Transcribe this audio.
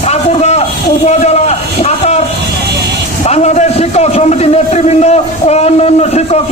ঠাকুরগাঁও উপজেলা শাখার বাংলাদেশ শিক্ষক সমিতির নেতৃবৃন্দ ও অন্যান্য শিক্ষক।